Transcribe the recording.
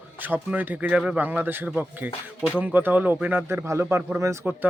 স্বপ্নই থেকে যাবে বাংলাদেশের পক্ষে। প্রথম কথা হলো ওপেনারদের ভালো পারফরমেন্স করতে।